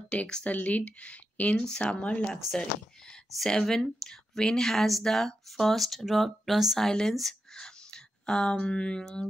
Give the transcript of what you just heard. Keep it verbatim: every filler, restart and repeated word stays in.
Takes the lead in summer luxury. Seven, when has the frost robbed the silence? Um,